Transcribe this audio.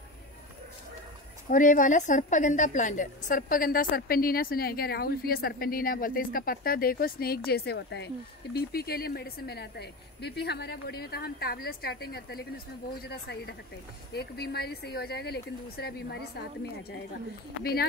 और ये वाला सर्पगंधा प्लांट, सर्पगंधा सर्पेंटीना सुना है क्या? राउल्फिया सर्पेंटीना बोलते हैं। इसका पत्ता देखो स्नेक जैसे होता है। ये बीपी के लिए मेडिसिन बनाता है। बीपी हमारा बॉडी में तो हम टैबलेट स्टार्टिंग करते हैं, लेकिन उसमें बहुत ज़्यादा साइड इफेक्ट है। एक बीमारी सही हो जाएगा लेकिन दूसरा बीमारी साथ में आ जाएगा। बिना।